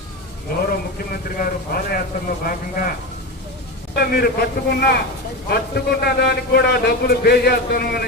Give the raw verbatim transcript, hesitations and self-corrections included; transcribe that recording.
గౌరవ ముఖ్యమంత్రి గారు పాదయాత్రలో భాగంగా మీరు కట్టుకున్న కట్టుకున్న దానికి కూడా డబ్బులు పే చేస్తాను అని.